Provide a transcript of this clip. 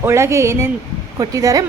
ಒಳಗೆ ಏನೇನು ಕೊಟ್ಟಿದ್ದಾರೆ.